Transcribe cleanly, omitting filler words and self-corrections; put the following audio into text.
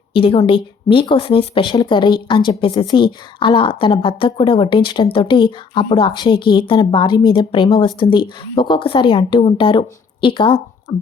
ఇదిగోండి మీకోసమే special curry అని చెప్పేసేసి అలా తన భర్తకు కూడా వడ్డించడంతో అప్పుడు అక్షయ్కి తన భార్య మీద ప్రేమ వస్తుంది. ఒక్కొక్కసారి అంటూ ఉంటారు. ఇక.